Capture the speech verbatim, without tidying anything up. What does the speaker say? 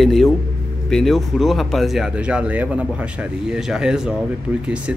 Pneu, pneu furou, rapaziada, já leva na borracharia, já resolve, porque você